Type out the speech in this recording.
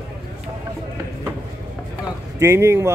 Gaming.